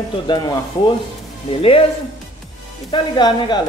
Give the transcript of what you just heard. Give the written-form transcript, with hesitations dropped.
Tô dando uma força, beleza? E tá ligado, né, galera?